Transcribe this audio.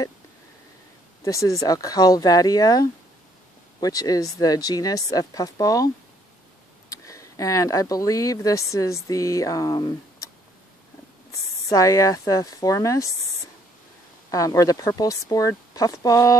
This is a Calvatia, which is the genus of puffball. And I believe this is the Cyathiformis, or the purple spored puffball.